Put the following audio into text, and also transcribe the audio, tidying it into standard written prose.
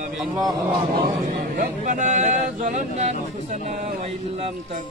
اللهم ربنا ظلمنا أنفسنا وإن لم.